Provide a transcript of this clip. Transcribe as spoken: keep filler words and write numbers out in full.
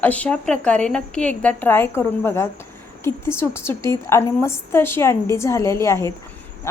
अशा प्रकारे नक्की एकदा ट्राय करून बघा, किती सुटसुटीत आणि मस्त अशी अंडी झालेली आहेत.